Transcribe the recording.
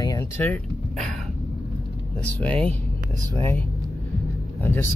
I entered this way, this way. I'm just